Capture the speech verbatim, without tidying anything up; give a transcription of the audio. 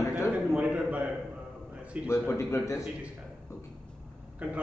That can be monitored by, uh, by C T scan. By a particular test? C T scan. Okay. Contrast.